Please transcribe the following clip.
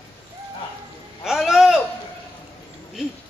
Halo.